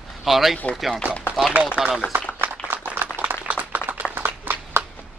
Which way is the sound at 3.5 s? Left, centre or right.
Right.